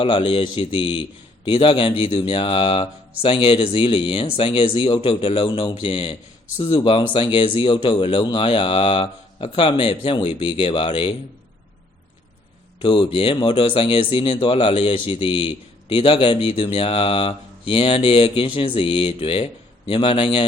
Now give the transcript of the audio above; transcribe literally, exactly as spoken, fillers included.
လာလျက်ရှိသည့်ဒေသခံပြည်သူများအားဆိုင်ကယ်တစ်စီးလျှင်ဆိုင်ကယ်စီးဦးထုပ်တစ်လုံးနှုန်းဖြင့်စုစုပေါင်းဆိုင်ကယ်စီးဦးထုပ်အလုံးငါးရာအားအခမဲ့ဖြန့်ဝေပေးခဲ့ပါတယ်။ထို့အပြင်မော်တော်ဆိုင်ကယ်စီးနင်းသွားလာလျက်ရှိသည့်ဒေသခံပြည်သူများအားယာဉ်အန္တရာယ်ကင်းရှင်းစေရေးအတွက်မြန်မာနိုင်ငံ။